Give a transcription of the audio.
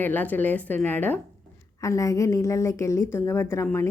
ఎలా చల్లేస్తున్నాడో. అలాగే నీళ్ళల్లోకి వెళ్ళి తుంగభద్రమ్మని.